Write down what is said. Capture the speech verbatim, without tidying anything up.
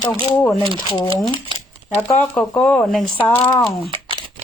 เต้าหู้หนึ่งถุง แล้วก็โกโก้หนึ่งซอง